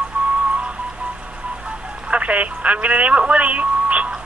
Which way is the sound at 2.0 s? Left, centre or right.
Right.